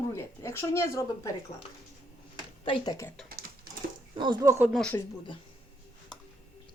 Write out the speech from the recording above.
Рулет. Якщо ні, зробимо переклад. Та й таке то. Ну, з двох одно щось буде.